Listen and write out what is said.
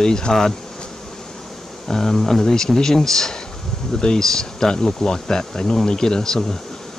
Bees hard under these conditions. The bees don't look like that. They normally get a sort of a